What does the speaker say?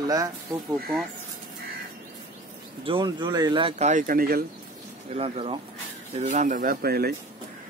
பூ பூக்கும். ஜூன் ஜூலையில் காய் கனிகள் எல்லாம் தரும். இதுதான் அந்த வேப்ப இலை.